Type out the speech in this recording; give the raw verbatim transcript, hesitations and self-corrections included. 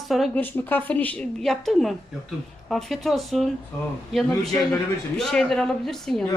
Sonra görüşme. Kahveni iş- yaptın mı? Yaptım. Afiyet olsun. Sağ ol. Buyur gel Yanına bir şeyler, beraber içelim. Ya. bir şeyler alabilirsin yanına.